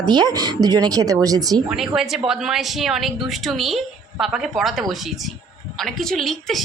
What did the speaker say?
দিয়ে দুজনে খেতে বসেছি। অনেক হয়েছে বদমাইশি, অনেক দুষ্টুমি, পাপাকে পড়াতে বসিয়েছি, অনেক কিছু লিখতে।